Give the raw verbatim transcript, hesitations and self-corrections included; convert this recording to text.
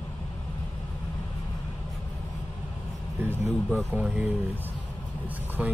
This nubuck on here is, is clean.